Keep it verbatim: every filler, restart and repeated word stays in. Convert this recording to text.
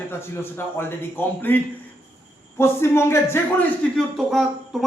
যেটা ছিল সেটা অলরেডি কমপ্লিট। পশ্চিমবঙ্গের যে কোনো ইনস্টিটিউট তোমার।